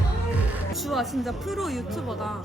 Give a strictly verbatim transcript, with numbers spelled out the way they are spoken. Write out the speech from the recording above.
주아 진짜 프로 유튜버다.